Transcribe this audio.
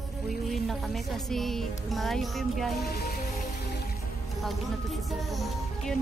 Uwi na kami kasi malayo pa yung biyahe. Pagod na to si Pipong. Yun.